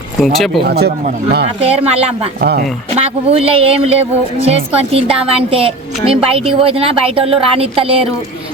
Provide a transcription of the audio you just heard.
చెప్పు. నా పేరు మల్లమ్మ. మాకు ఊళ్ళో ఏం లేవు, చేసుకొని తిందామంటే మేము బయటికి పోతున్నా బయట వాళ్ళు రానిత్తలేరు.